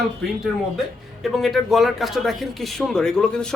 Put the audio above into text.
প্রিন্টের মধ্যে, এবং এটার গলার কাজটা দেখেন কি সুন্দর। এগুলো কিন্তু।